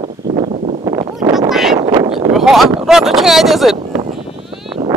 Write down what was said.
ហក់រត់ទៅឆ្ងាយទៀតសិត។